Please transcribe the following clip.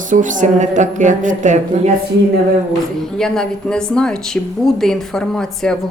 Зовсім не таке, як в тебе. Я свій не вивозю. Я навіть не знаю, чи буде інформація в